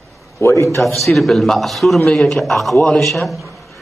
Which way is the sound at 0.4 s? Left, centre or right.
Left.